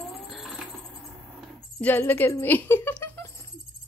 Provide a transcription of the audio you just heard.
John, look at me.